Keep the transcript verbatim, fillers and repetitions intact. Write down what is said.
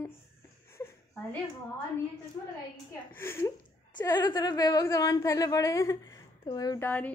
अरे वाह, नहीं चश्मा लगाएगी क्या? चारों तरफ बेवक सामान फैले पड़े हैं, तो वही उठा रही।